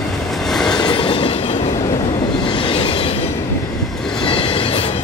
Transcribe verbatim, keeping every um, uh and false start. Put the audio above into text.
(no speech)